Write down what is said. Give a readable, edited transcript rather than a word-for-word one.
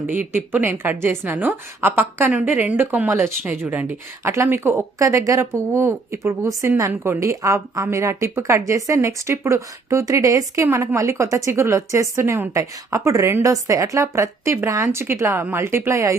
ఈ టిప్పు నేను కట్ చేసినాను, ఆ పక్క నుండి 2 కొమ్మలు వచ్చినాయి చూడండి. అట్లా మీకు ఒక్క దగ్గర పువ్వు ఇప్పుడు పూసింది అనుకోండి, మీరు ఆ టిప్పు కట్ చేస్తే నెక్స్ట్ ఇప్పుడు 2-3 డేస్కి మనకు మళ్ళీ కొత్త చిగురులు వచ్చేస్తూనే ఉంటాయి. అప్పుడు 2 వస్తాయి. అట్లా ప్రతి బ్రాంచ్కి ఇట్లా మల్టిప్లై.